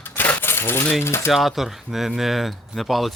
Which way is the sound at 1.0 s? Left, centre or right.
Left.